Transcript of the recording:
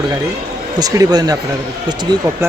ಗಾಡಿ ಕುಷ್ಟಗಿ ಡಿಪೋದಿಂದ ಆಪರೇಟ್ ಆಗುತ್ತೆ. ಕುಷ್ಟಗಿ, ಕೊಪ್ಪಳ.